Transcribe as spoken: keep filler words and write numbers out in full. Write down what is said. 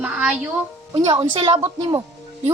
Maayo. Unya, unsay labot nimo?